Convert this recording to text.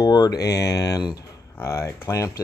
Cord and I clamped it.